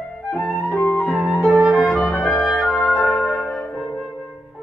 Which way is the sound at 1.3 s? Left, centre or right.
Centre.